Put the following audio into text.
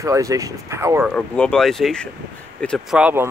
Centralization of power or globalization. It's a problem.